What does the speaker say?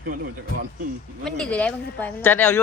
มันหุ่นจักอ่อน มันดื้อได้บางทีปล่อยมัน จารย์แอลอยู่